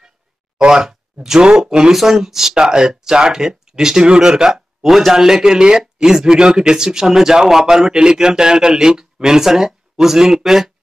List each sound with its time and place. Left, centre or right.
0.6 s a man's voice: centre
4.8 s a man's voice: centre